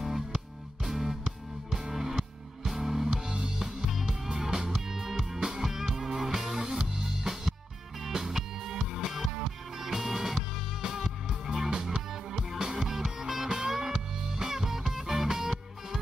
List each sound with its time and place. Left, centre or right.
0.0 s music: centre
3.6 s music: centre